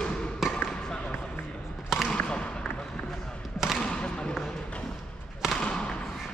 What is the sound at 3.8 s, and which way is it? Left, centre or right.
Basketball bounce, left.